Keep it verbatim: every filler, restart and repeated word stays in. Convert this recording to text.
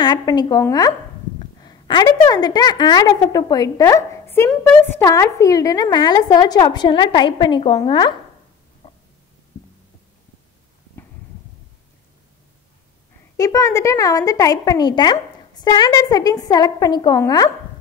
Add பண்ணிக்கோங்க. அடுத்து வந்துட்டு ஆட் எஃபெக்ட் போயிட்டு சிம்பிள் ஸ்டார் ஃபீல்டுன்னு மேலே சர்ச் ஆப்ஷனில் டைப் பண்ணிக்கோங்க. இப்போ வந்துட்டு நான் வந்து டைப் பண்ணிட்டேன். Standard settings select பண்ணிக்கோங்க.